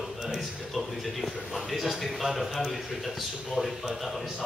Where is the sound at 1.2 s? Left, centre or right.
Centre.